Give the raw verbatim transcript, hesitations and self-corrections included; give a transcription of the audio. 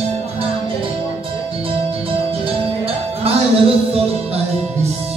I never thought I'd miss.